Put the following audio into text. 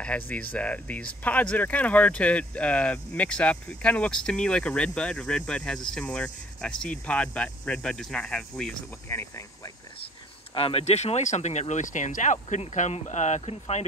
Has these pods that are kind of hard to mix up. It kind of looks to me like a redbud. A redbud has a similar seed pod, but redbud does not have leaves that look anything like this. Additionally, something that really stands out, couldn't find a